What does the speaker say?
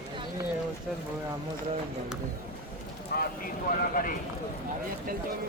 चल भाऊ, आमोद.